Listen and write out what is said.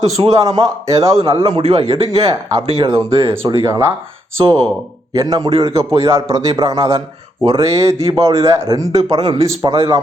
சூதானமாக ஏதாவது நல்ல முடிவாக எடுங்க அப்படிங்கிறத வந்து சொல்லியிருக்காங்களா. ஸோ என்ன முடிவு எடுக்க போகிறார் பிரதீப் ரங்கநாதன்? ஒரே தீபாவளியில் 2 படங்கள் ரிலீஸ் பண்ணலாமா?